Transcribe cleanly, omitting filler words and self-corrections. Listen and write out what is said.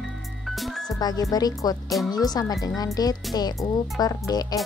Sebagai berikut, mu sama dengan dTu per dx.